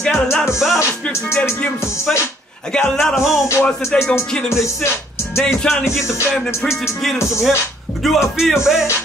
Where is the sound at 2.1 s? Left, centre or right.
Centre.